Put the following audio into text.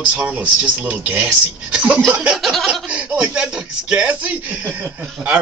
Harmless, just a little gassy. I'm like, that dog's gassy? I